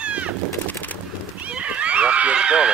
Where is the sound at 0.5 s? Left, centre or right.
Left.